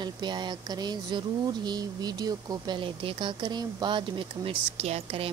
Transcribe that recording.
पे आया करें, ज़रूर ही वीडियो को पहले देखा करें, बाद में कमेंट्स किया करें।